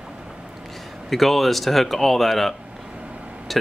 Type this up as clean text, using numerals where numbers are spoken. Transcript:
The goal is to hook all that up.